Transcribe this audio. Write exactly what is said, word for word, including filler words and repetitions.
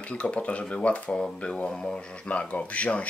Tylko po to, żeby łatwo było można go wziąć.